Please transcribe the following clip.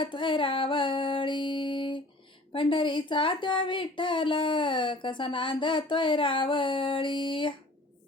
रावळी. पंढरीचा त्या विठ्ठल कसा नांदतोय रावळी.